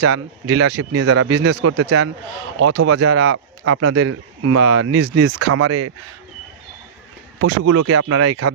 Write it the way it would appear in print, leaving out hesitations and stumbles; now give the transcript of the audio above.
চান, ডিলারশিপ নিয়ে যারা বিজনেস করতে চান, অথবা যারা আপনাদের নিজ নিজ খামারে পশুগুলোকে আপনারা এই খাদ্য।